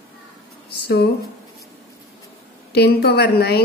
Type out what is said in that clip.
So 10 power 9.